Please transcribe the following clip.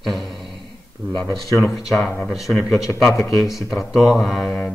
La versione ufficiale, la versione più accettata è che si trattò